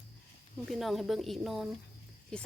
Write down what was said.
พี่น้องให้เบิ่งอีกหน่อ